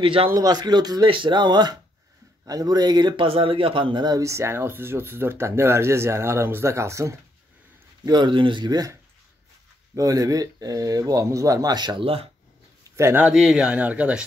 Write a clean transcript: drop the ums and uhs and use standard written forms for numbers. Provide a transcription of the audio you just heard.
Bir canlı baskül 35 lira ama hani buraya gelip pazarlık yapanlara biz yani 33-34'ten de vereceğiz yani, aramızda kalsın. Gördüğünüz gibi böyle bir boğamız var maşallah. Fena değil yani arkadaşlar.